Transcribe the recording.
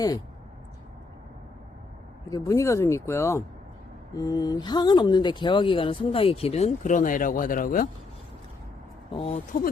이렇게 무늬가 좀 있고요. 향은 없는데 개화기간은 상당히 길은 그런 아이라고 하더라고요. 토브.